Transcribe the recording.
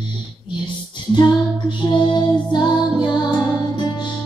Jest tak, że zamiar.